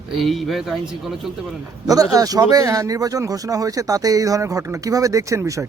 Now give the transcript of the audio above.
এইভাবে তো আইন শৃঙ্খলা চলতে পারে না। দাদা, সবে নির্বাচন ঘোষণা হয়েছে, তাতে এই ধরনের ঘটনা কিভাবে দেখছেন বিষয়টা?